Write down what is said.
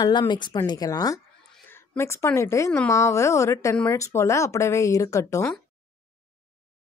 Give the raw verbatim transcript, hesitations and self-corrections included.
நல்லா மிக்ஸ் பண்ணிக்கலாம். மிக்ஸ் பண்ணிவிட்டு இந்த மாவு ஒரு டென் மினிட்ஸ் போல் அப்படியே இருக்கட்டும்.